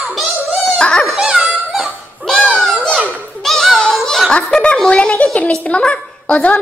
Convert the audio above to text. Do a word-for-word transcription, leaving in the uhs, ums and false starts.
Aa. Benim. Benim. Aslında ben Buğlem'e getirmiştim ama o zaman.